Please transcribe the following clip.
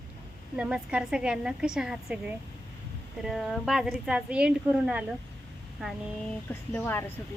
नमस्कार सगळ्यांना, कशा आहात सगळे? तर बाजरीचा आज एंड करून आलो आणि कसलं वारं सुटलं.